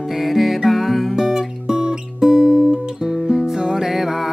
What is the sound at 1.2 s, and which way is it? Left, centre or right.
Music, centre.